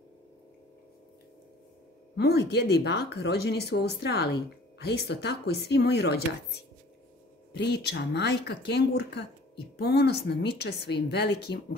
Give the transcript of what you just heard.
Moj djeda i baka rođeni su u Australiji, a isto tako i svi moji rođaci. Priča majka kengurka i ponosno miče svojim velikim.